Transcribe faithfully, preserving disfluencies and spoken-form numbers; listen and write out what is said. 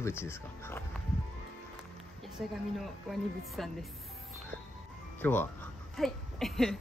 ブチですか？ヤシャガミのワニブチさんです。今日ははい。